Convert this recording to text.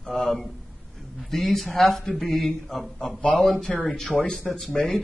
These have to be a voluntary choice that's made.